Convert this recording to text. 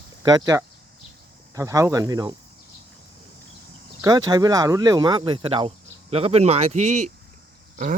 ก็จะ เท่าๆกันพี่น้อง ก็ใช้เวลารวดเร็วมากเลยสะเดา แล้วก็เป็นไม้ที่